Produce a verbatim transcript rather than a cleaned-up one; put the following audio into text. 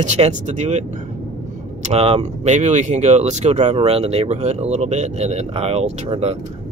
A chance to do it. Um, maybe we can go, let's go drive around the neighborhood a little bit, and then I'll turn the